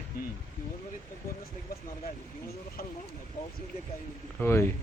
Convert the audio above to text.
दिवसभर इथं कोण नसलं की बसणार गाडी, दिवसभर हलणार नाही, पाऊस येऊ दे काय येऊ दे. होय.